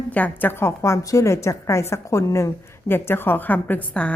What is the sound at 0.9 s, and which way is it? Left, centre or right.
A woman's voice, left.